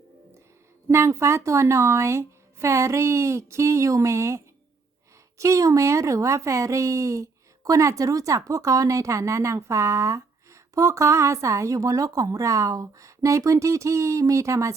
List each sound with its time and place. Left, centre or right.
0.9 s speech: right